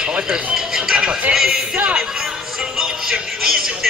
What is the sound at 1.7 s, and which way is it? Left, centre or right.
Speech, right.